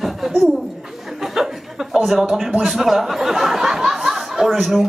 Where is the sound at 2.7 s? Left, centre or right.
Centre.